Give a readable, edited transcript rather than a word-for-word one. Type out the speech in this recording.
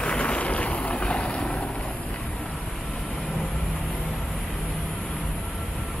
(no speech)